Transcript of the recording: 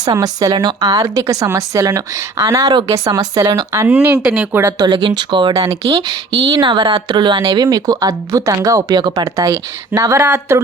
సమస్యలను, ఆర్థిక సమస్యలను, అనారోగ్య సమస్యలను అన్నింటినీ కూడా తొలగించుకోవడానికి ఈ నవరాత్రులు అనేవి మీకు అద్భుతంగా ఉపయోగపడతాయి. నవరాత్రులు.